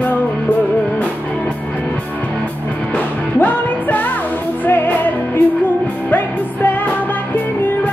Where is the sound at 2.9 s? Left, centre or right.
Left.